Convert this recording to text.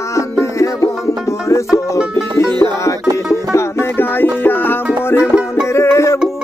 বন্ধুর ছবি আঁকি, গান গাইয়া মোরে মনে রে।